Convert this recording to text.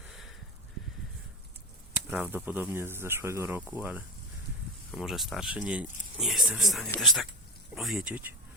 Prawdopodobnie z zeszłego roku, ale może starszy, nie jestem w stanie też tak powiedzieć.